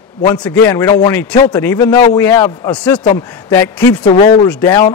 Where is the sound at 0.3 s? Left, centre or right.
Centre.